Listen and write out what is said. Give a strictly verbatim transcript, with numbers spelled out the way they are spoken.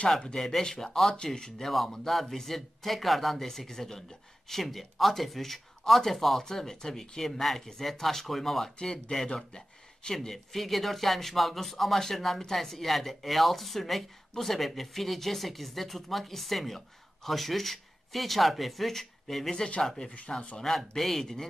Çarpı D beş ve at C üçün devamında vezir tekrardan D sekize döndü. Şimdi at F üç, at F altı ve tabii ki merkeze taş koyma vakti D dört ile. Şimdi fil G dört gelmiş Magnus, amaçlarından bir tanesi ileride E altı sürmek. Bu sebeple fili C sekizde tutmak istemiyor. H üç, fil çarpı F üç ve vezir çarpı F üçten sonra B yedinin